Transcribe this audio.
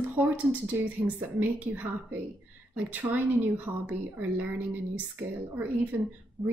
Important to do things that make you happy, like trying a new hobby or learning a new skill, or even